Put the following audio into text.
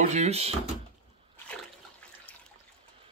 Juice.